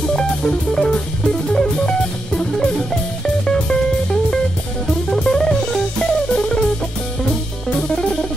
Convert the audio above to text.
(no speech)